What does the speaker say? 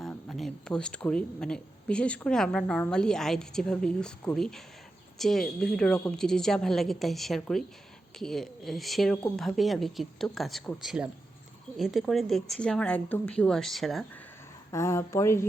মানে পোস্ট করি। মানে বিশেষ করে আমরা নর্মালি আইডি যেভাবে ইউজ করি, যে বিভিন্ন রকম জিনিস যা ভালো লাগে তাই শেয়ার করি, কি সেরকমভাবেই আমি কিন্তু কাজ করছিলাম। এতে করে দেখছি যে আমার একদম ভিউ আসছে না। পরে।